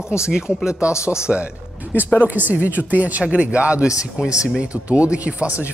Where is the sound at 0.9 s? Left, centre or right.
Left.